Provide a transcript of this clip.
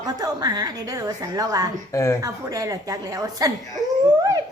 เขาโทรมาหาในเด้อว่าสันเราว่า เออ เอาผู้ใดล่ะจักแล้วว่าสันอุ้ย